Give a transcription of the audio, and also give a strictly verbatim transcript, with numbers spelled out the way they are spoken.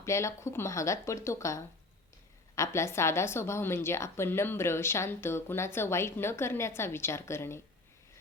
आपल्याला खूप महागात पडतो का? आपला साधा स्वभाव म्हणजे आपण नम्र, शांत, कुणाचं वाईट न करण्याचा विचार करणे.